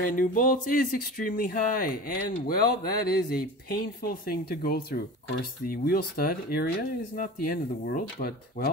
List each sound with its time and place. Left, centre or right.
0.0 s speech: left